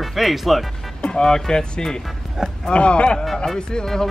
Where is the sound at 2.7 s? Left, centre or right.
Left.